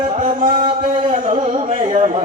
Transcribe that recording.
ಮಾತೆಯ ನಲ್ಮೆಯ.